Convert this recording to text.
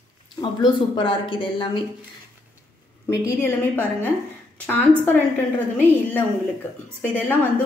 அவ்வளோ சூப்பராக இருக்குது. இது எல்லாமே மெட்டீரியலுமே பாருங்கள், டிரான்ஸ்பரண்ட்டுன்றதுமே இல்லை உங்களுக்கு. ஸோ இதெல்லாம் வந்து